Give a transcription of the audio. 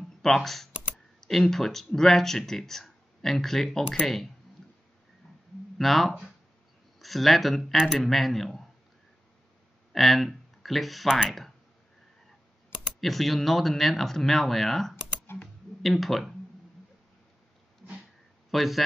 box, input regedit and click OK. Now select the edit menu and click Find. If you know the name of the malware, input. For example,